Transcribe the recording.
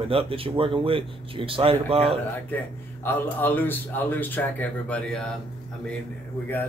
Up that you're working with, that you're excited about? I can't. I'll lose track of everybody. I mean, we got.